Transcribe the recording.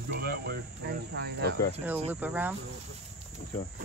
Go that way. Okay. It'll loop around. Okay.